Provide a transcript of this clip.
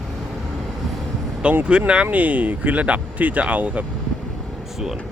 ตรงพื้นน้ำนี่คือระดับที่จะเอาครับ ส่วน